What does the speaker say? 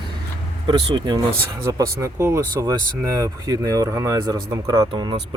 Присутнє у нас запасне колесо, весь необхідний органайзер з домкратом у нас.